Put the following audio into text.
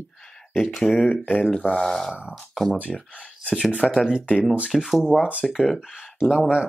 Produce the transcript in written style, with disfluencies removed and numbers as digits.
et que elle va, comment dire, c'est une fatalité. Non, ce qu'il faut voir, c'est que là, on a